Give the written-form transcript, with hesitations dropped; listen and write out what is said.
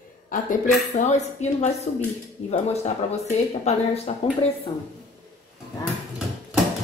A ter pressão, esse pino vai subir e vai mostrar pra você que a panela está com pressão, tá?